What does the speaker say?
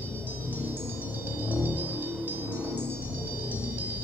(no speech)